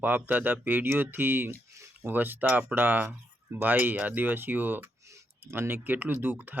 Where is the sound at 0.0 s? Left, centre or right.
Right.